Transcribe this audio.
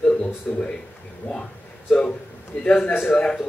that looks the way you want. So it doesn't necessarily have to